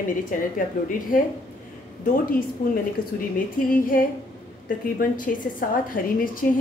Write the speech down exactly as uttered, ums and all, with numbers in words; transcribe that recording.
मेरे चैनल पे अपलोडेड है। दो टीस्पून मैंने कसूरी मेथी ली है, तकरीबन छः से सात हरी मिर्चें हैं।